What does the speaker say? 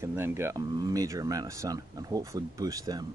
Can then get a major amount of sun and hopefully boost them.